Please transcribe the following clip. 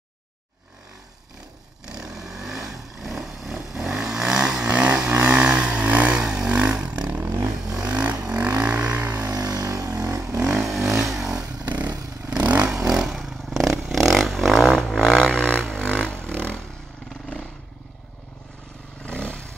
(no speech)